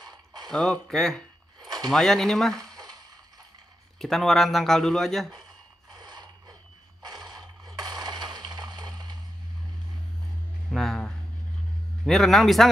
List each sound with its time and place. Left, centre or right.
0.5 s a man's voice: centre
4.0 s a man's voice: centre
5.9 s mechanisms: right
7.0 s a sound: right
10.7 s a sound: centre
12.1 s a man's voice: centre